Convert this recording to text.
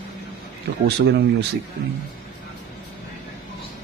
Kakusog ng music.